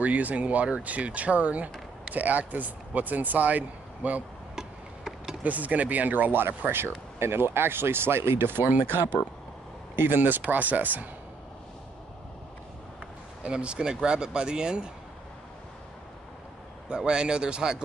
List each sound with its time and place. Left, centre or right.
0.0 s speech: right
4.6 s tick-tock: centre
5.4 s speech: right
9.9 s speech: right
13.4 s speech: right
16.9 s speech: centre